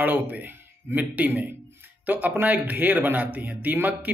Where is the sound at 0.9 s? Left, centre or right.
Right.